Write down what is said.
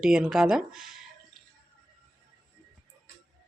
వెనకాల.